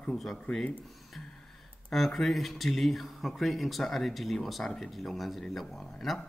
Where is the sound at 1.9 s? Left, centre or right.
Centre.